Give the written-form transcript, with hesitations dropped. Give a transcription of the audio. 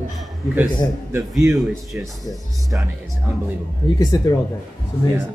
Because the view is just stunning. It's unbelievable. You can sit there all day. It's amazing.